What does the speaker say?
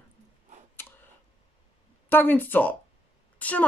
Tak więc co? Trzymaj.